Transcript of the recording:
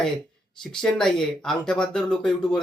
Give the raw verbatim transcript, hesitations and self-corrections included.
आहेत, शिक्षण नाहीये, अंगठ्याबहाद्दर लोक युट्यूबवर.